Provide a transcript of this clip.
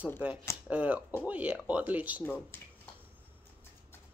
Osobe. Ovo je odlično.